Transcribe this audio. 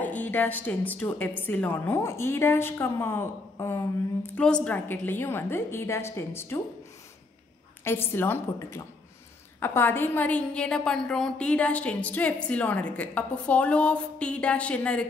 E dash tends to எப்சிலானும் E dash comma close ப்ராக்கெட்லேயும் வந்து E dash tends to epsilon போட்டுக்கலாம். அப்போ அதே மாதிரி இங்கே என்ன பண்ணுறோம்? T dash tends to epsilon இருக்குது. அப்போ follow of D dash என்ன இருக்குது?